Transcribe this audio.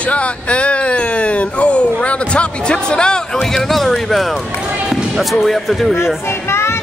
Shot, and oh, around the top, he tips it out, and we get another rebound. That's what we have to do here.